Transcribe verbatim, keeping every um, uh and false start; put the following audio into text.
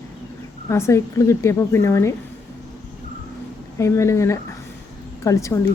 ആ സൈക്കിൾ കിട്ടിയപ്പോൾ പിന്നെ ഓന് അതിന്മേലിങ്ങനെ കളിച്ചുകൊണ്ടിരിക്കും.